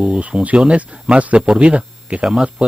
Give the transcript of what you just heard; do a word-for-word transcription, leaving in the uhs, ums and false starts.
funciones más de por vida, que jamás pueda.